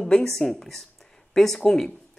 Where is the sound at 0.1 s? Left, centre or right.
Centre.